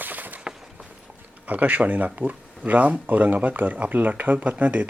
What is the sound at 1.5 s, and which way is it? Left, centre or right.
Speech, right.